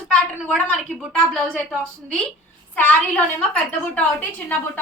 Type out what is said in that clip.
Pattern కూడా మనకి buta blouse అయితే వస్తుంది. శారీలోనేమో పెద్ద బుట్ట ఒకటి, చిన్న బుట్ట.